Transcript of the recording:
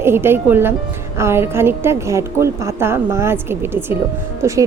এইটাই করলাম। আর খানিকটা ঘ্যাটকোল পাতা মা আজকে বেটেছিল, তো সেই।